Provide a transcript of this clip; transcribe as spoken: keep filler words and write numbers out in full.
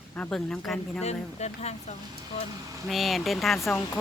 มาเบิ่งน้ำกันพี่น้องเลย เดินทางสองคน แม่เดินทางสองคน